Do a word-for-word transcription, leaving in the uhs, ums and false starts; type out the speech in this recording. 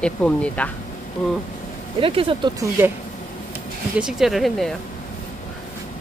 예쁩니다. 음, 이렇게 해서 또 두 개, 두 개 식재를 했네요.